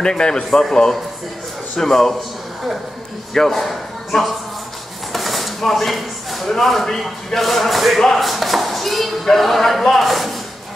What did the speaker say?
Nickname is Buffalo. Sumo. Go. Come on. Come on, B. Put it on her, B. You gotta learn how to block. You gotta learn how to block.